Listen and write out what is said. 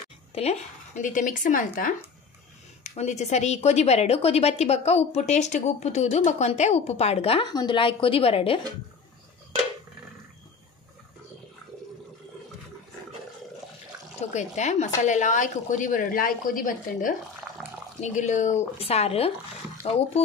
ತಲೆ ಒಂದಿತ್ತೆ ಮಿಕ್ಸ್ ಮಲ್ತ ಒಂದಿತ್ತೆ ಸರಿ ಕೊದಿ ಬರಡು. ಕೊದಿ ಬತ್ತಿ ಬಕ್ಕ ಉಪ್ಪು ಟೇಸ್ಟ್ಗೆ ಉಪ್ಪು ತೂದು ಬಕ್ಕೊಂತೆ ಉಪ್ಪು ಪಾಡ್ಗ ಒಂದು ಲಾಯ್ಕ್ ಕೊದಿ ಬರಡು. ತೂಕೈತೆ ಮಸಾಲೆ ಲಾಯ್ಕ್ ಕೊದಿ ಬರಡು, ಲಾಯ್ಕ್ ಕೊದಿ ಬತ್ತಂಡು ನಿಗಿಲು ಸಾರು ಉಪ್ಪು.